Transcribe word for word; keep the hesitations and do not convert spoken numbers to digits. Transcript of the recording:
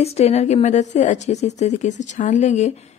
Strainer की मदद से अच्छे से इस तरीके से छान लेंगे।